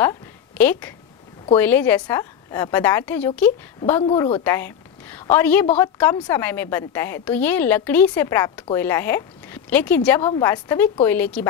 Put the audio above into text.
एक कोयले जैसा पदार्थ है जो कि भंगुर होता है और ये बहुत कम समय में बनता है। तो ये लकड़ी से प्राप्त कोयला है। लेकिन जब हम वास्तविक कोयले की